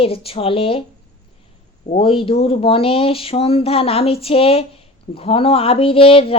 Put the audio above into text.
ছলে। ওই দূর বনে সন্ধ্যা নামিছে ঘন আবিরের।